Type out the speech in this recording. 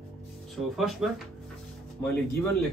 सो फर्स्टमा मैले गिभन।